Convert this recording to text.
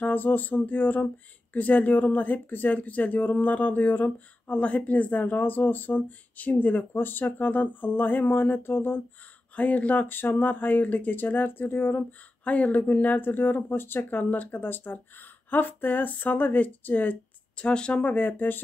Razı olsun diyorum. Güzel yorumlar, hep güzel güzel yorumlar alıyorum. Allah hepinizden razı olsun. Şimdilik hoşça kalın. Allah'a emanet olun. Hayırlı akşamlar, hayırlı geceler diliyorum. Hayırlı günler diliyorum. Hoşça kalın arkadaşlar. Haftaya salı ve çarşamba veya perşembe.